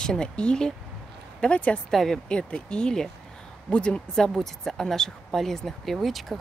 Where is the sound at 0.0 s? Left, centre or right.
Centre.